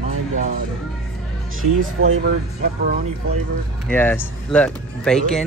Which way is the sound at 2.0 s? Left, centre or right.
Right.